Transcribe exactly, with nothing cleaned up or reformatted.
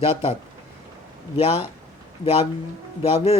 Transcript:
जातात. व्या व्या व्यावे.